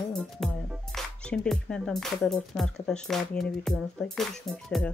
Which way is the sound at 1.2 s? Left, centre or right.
Centre.